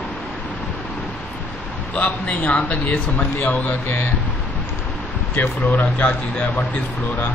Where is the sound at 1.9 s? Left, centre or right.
Left.